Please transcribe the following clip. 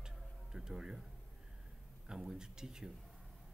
Tutorial, I'm going to teach you.